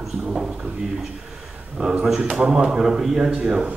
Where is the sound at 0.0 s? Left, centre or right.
Centre.